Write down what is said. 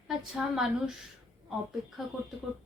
আচ্ছা, মানুষ অপেক্ষা করতে করতে।